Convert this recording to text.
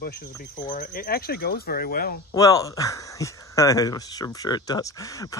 Bushes before. It actually goes very well. Well, I'm sure it does.